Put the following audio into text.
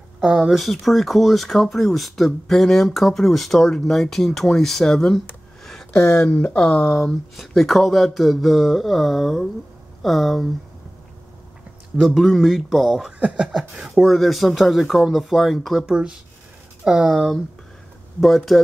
This is pretty cool. This company was, the PanAm company was started in 1927, and they call that the blue meatball, or there's sometimes they call them the flying clippers. But